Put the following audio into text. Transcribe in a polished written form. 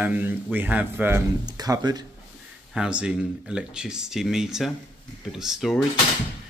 We have cupboard housing electricity meter, a bit of storage.